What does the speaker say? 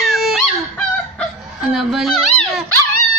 Nabaliw na.